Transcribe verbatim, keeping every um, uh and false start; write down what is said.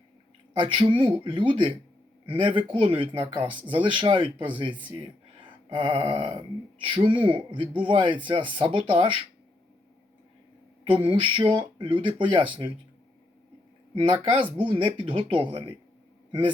А чому люди не виконують наказ, залишають позиції? А, чому відбувається саботаж? Тому що люди пояснюють, наказ був не підготовлений. Не